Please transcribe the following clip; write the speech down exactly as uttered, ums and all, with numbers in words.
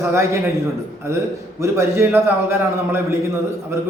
സഹായിക്കാൻ കഴിഞ്ഞിട്ടുണ്ട്. അത് ഒരു പരിചയമില്ലാത്ത ആൾക്കാരാണ് നമ്മളെ വിളിക്കുന്നത്. അവർക്ക്.